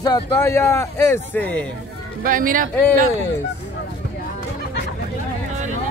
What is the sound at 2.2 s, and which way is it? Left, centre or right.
Speech, right.